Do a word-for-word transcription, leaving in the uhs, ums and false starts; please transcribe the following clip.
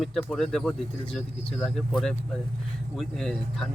এটা পরে দেবো, ডিটেলস যদি কিছু লাগে পরে। উইথ।